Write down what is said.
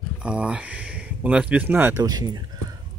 А у нас весна, это очень.